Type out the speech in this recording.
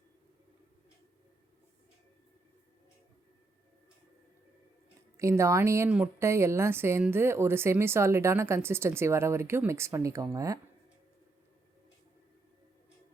இந்த ஆனியன், முட்டை எல்லாம் சேர்ந்து ஒரு செமி சாலிடான கன்சிஸ்டன்சி வர வரைக்கும் மிக்ஸ் பண்ணிக்கோங்க.